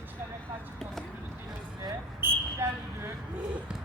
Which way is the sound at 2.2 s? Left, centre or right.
Right.